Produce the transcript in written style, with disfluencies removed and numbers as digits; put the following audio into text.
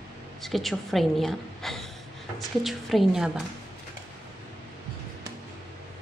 Schizophrenia? Schizophrenia ba?